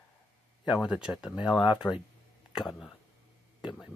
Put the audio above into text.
Yeah, I went to check the mail after I got get my